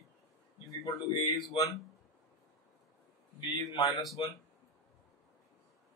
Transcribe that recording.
Is equal to A is 1, B is minus 1.